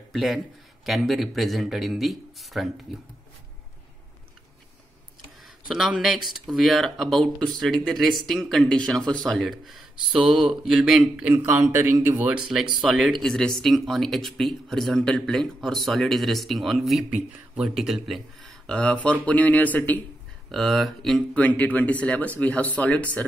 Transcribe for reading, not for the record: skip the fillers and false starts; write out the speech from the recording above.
Plane can be represented in the front view. So now next we are about to study the resting condition of a solid. So you'll be encountering the words like solid is resting on HP, horizontal plane, or solid is resting on VP, vertical plane. For Pune University, in 2020 syllabus, we have solids.